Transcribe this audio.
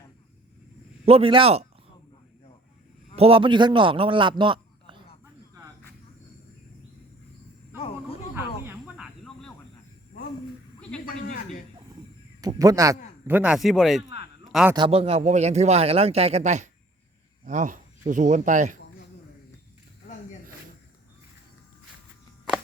ล่มอีกแล้ว เพราะว่ามันอยู่ทางนอกเนาะ มันลับเนาะ เพิ่นอาจสิบ่ได้ เอา ถ้าเบิ่งเอา บ่เป็นหยัง ถือว่าให้กำลังใจกันไป เอา สู้ๆ กันไป